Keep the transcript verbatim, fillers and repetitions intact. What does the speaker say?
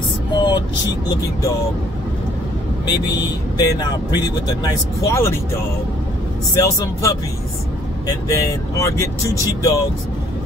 Small, cheap looking dog. Maybe then I'll breed it with a nice quality dog, sell some puppies, and then, or get two cheap dogs.